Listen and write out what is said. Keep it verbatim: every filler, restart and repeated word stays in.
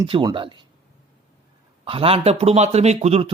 ఉండాలి. అలాంటప్పుడు మాత్రమే కుదురుతుంది.